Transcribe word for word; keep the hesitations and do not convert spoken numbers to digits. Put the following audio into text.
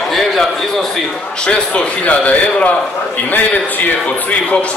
Pljevlja iznosi šesto hiljada evra i najveći je od svih opština.